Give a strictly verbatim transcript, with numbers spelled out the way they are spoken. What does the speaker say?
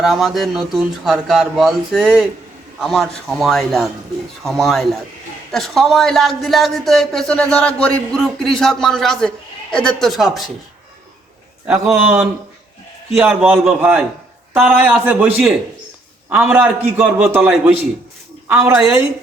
আর আমাদের নতুন সরকার বলছে আমার সময় লাগবে, সময় লাগবে। তা সময় লাগতে লাগতে তো এই পেছনে যারা গরিব গ্রুপ কৃষক মানুষ আছে এদের তো সব শেষ। এখন কি আর বলবো ভাই, তারাই আছে বসিয়ে, আমরা আর কি করব তলায় বসিয়ে। আমরা এই।